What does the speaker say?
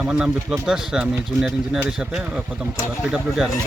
আমার নাম বিপ্লব দাস, আমি জুনিয়র ইঞ্জিনিয়ার হিসাবে কদমতলা PWD R.